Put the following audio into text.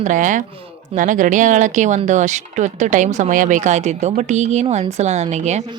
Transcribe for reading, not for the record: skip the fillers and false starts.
ಅಂದರೆ ನನಗೆ ರೆಡಿ ಆಗೋಕ್ಕೆ ಒಂದು ಅಷ್ಟು ಹೊತ್ತು ಟೈಮ್ ಸಮಯ ಬೇಕಾಗ್ತಿತ್ತು. ಬಟ್ ಈಗೇನು ಅನಿಸಲ್ಲ ನನಗೆ.